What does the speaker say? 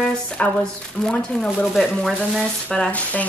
I was wanting a little bit more than this, but I think